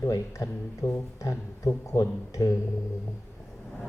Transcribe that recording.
ด้วยกันทุกท่านทุกคนเทอญ